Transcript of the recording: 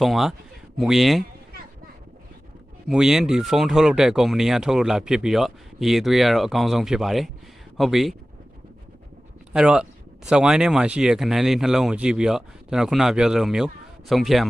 ဖုန်းကမူရင်းဒီဖုန်းထုတ်လုပ်တဲ့ကုမ္ပဏီကထုတ်လုပ်လာဖြစ်ပြီးတော့အရည်အသွေးကတော့အကောင်းဆုံးဖြစ်ပါတယ်။ဟုတ်ပြီ။အဲ့တော့စက်ဝိုင်းထဲမှာရှိတဲ့ဂဏန်းလေးနှစ်လုံးကိုကြည့်ပြီးတော့ကျွန်တော်ခုနပြောသလိုမျိုးဆုံးဖြတ်။